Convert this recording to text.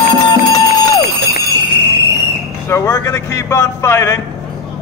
So we're going to keep on fighting.